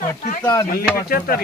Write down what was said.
పట్టిస్తా.